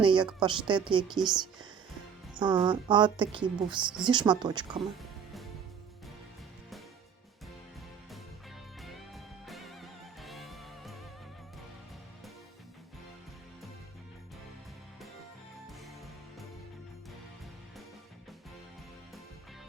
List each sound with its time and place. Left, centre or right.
0.0 s a woman's voice: centre
8.8 s music: centre